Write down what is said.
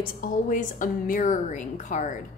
It's always a mirroring card.